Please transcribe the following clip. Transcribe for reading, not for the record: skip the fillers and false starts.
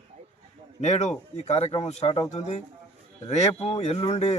నేడు ఈ కార్యక్రమం స్టార్ట్ అవుతుంది. రేపు ఎల్లుండి.